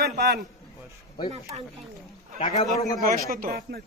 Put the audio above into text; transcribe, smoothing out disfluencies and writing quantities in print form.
পান। টাকা বড়। বয়স কত?